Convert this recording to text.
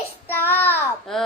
Stop.